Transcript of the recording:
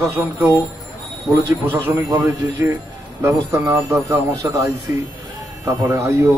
প্রশাসনকেও বলেছি প্রশাসনিকভাবে যে যে ব্যবস্থা নেওয়ার দরকার, আমার সাথে আইসি, তারপরে আইও।